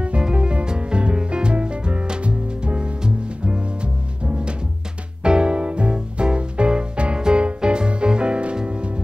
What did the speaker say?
(no speech)